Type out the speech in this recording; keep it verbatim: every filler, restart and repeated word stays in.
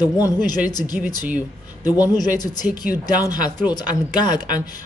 The one who is ready to give it to you, the one who's ready to take you down her throat and gag and,